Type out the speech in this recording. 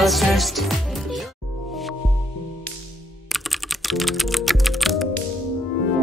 First.